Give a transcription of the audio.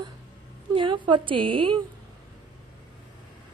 Nyapa, Ci?